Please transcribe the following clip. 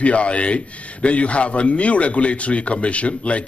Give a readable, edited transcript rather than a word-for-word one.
NPRA. Then you have a new regulatory commission, like